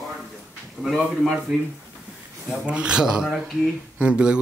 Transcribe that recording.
Que me lo va a firmar Phil. Le voy a poner aquí. And be like,